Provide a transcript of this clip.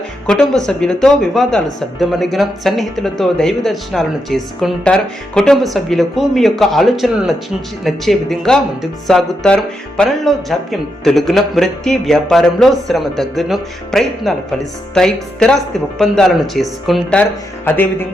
కుటుంబ సభ్యులతో వివాదాలు సర్దుమణిగిన సన్నిహితులతో దైవ దర్శనాలను చేసుకుంటారు. కుటుంబ సభ్యులకు మీ యొక్క ఆలోచనలు నచ్చే విధంగా ముందుకు సాగుతారు. పనుల్లో జాప్యం తొలగున. వృత్తి వ్యాపారంలో శ్రమ తగ్గును. ప్రయత్నాలు ఫలిస్తాయి. స్థిరాస్తి ఒప్పందాలను చేసుకుంటారు. అదేవిధంగా.